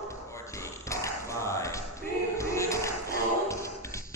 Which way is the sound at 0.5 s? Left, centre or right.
Centre.